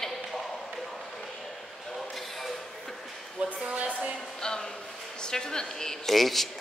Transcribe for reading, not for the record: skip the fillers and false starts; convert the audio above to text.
What's their last name? It starts with an H. H.